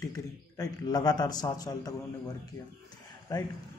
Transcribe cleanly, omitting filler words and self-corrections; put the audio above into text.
Right. लगातार 7 साल तक उन्होंने वर्क किया, राइट।